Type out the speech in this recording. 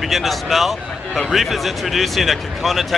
Begin to smell, but Reef is introducing a Cocona